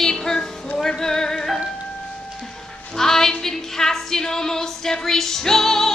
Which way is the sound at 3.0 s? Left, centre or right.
Centre.